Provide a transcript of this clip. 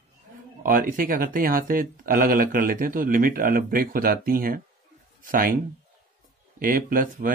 और इसे क्या करते हैं, यहाँ से अलग अलग कर लेते हैं तो लिमिट अलग ब्रेक हो जाती हैं। Sine A plus 1।